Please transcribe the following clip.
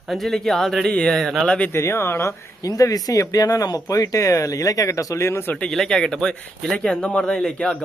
அஞ்சலிக்கு ஆல்ரெடி நல்லாவே தெரியும். ஆனால் இந்த விஷயம் எப்படியானா நம்ம போயிட்டு இலக்கியா கிட்ட சொல்லிடணும்னு சொல்லிட்டு இலக்கியா கிட்ட போய், இலக்கியா இந்த மாதிரி தான் இலக்கியா,